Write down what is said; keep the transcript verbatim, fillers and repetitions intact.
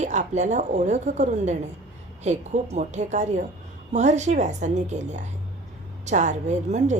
आपल्याला ओळख करून देणे हे खूप मोठे कार्य महर्षी व्यासांनी केले आहे. चार वेद म्हणजे.